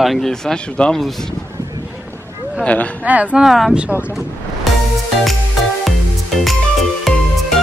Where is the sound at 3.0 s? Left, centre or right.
Right.